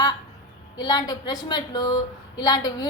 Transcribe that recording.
ఇలాంటి ప్రెస్ మీట్లు, ఇలాంటి.